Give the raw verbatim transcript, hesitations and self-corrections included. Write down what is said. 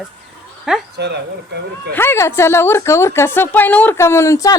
हा? हाय का? चला उरका उरका, सपाईनं उरका म्हणून चाल.